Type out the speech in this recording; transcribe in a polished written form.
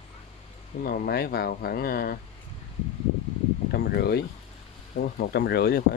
Nhưng mà máy vào khoảng 150, đúng không? 150 thì khoảng.